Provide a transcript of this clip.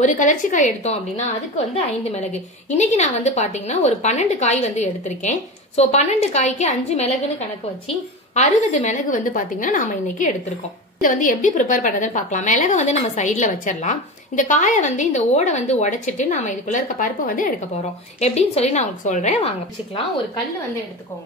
ஒரு கலர்ச்சிக்காய் எடுத்தோம் அப்படின்னா அதுக்கு வந்து 5 மிளகு. இன்னைக்கு நான் வந்து பாத்தீங்கன்னா ஒரு 12 காய் வந்து எடுத்திருக்கேன். ஸோ 12 காய்க்கு 5 மிளகுன்னு கணக்கு வச்சு 60 மிளகு வந்து பாத்தீங்கன்னா நாம இன்னைக்கு எடுத்திருக்கோம். இதை வந்து எப்படி ப்ரிப்பேர் பண்றதுன்னு பார்க்கலாம். மிளகை வந்து நம்ம சைட்ல வச்சிடலாம். இந்த காயை வந்து இந்த ஓடை வந்து உடைச்சிட்டு நாம இதுக்குள்ள இருக்க பருப்பை வந்து எடுக்க போறோம். எப்படின்னு சொல்லி நான் உங்களுக்கு சொல்றேன், வாங்க வச்சுக்கலாம். ஒரு கல் வந்து எடுத்துக்கோங்க.